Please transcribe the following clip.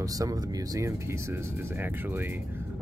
Some of the museum pieces is actually